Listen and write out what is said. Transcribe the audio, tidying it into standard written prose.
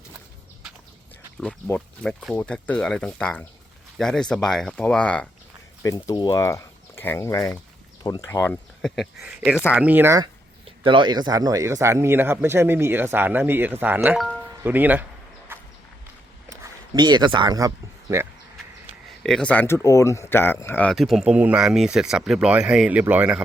รถบดแมคโครแทรกเตอร์อะไรต่างๆ ย้ายได้สบายครับ เพราะว่าเป็นตัวแข็งแรงทนทอน เอกสารมีนะ จะรอเอกสารหน่อยเอกสารมีนะครับ ไม่ใช่ไม่มีเอกสารนะ มีเอกสารนะ ตัวนี้นะ มีเอกสารครับ เนี่ย เอกสารชุดโอนจากที่ผมประมูลมามีเสร็จสรรพเรียบร้อยให้เรียบร้อยนะครับ